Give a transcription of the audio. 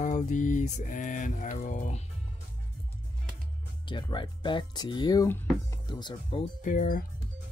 These and I will get right back to you. Those are both pair.